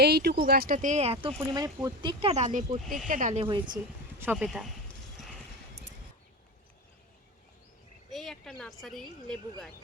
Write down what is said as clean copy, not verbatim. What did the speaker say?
এইটুকু গাছটাতে এত পরিমাণে প্রত্যেকটা ডালে হয়েছে সবেদা। এই একটা নার্সারি লেবু গাছ।